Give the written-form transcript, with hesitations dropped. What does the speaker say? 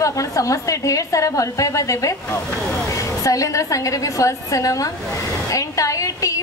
ଆପଣ ସମସ୍ତେ ଢେର ସାରା ଭଲ ପାଇବା ଦେବେ। ଶୈଲେନ୍ଦ୍ର ସାଙ୍ଗରେ ବି first cinema, entire team.